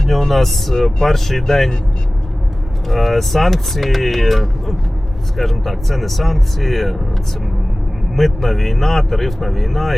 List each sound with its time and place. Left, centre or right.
0.1 s speech: centre
2.8 s speech: centre
8.1 s speech: centre